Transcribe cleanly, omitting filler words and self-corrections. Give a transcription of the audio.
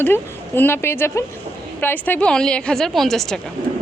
মধ্যে উন্না পেয়ে যাবেন। প্রাইস থাকবে অনলি 1050 টাকা।